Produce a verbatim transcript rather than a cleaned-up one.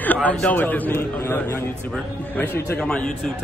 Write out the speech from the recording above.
I'm done with this one. Me, you know, young YouTuber. Make sure you check out my YouTube.